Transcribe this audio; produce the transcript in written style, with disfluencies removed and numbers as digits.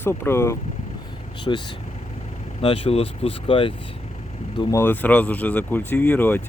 Про щось почало спускати. Думали сразу же закультивировать.